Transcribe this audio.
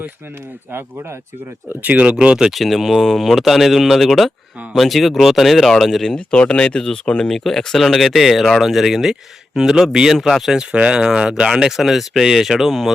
ఆకు కూడా చిగురు వచ్చింది. చిగురు గ్రోత్ వచ్చింది. ముడత అనేది ఉన్నది కూడా మంచిగా గ్రోత్ అనేది రావడం జరిగింది. తోటనైతే చూసుకోండి, మీకు ఎక్సలెంట్గా అయితే రావడం జరిగింది. ఇందులో B N crop science Grandex అనేది స్ప్రే చేశాడు.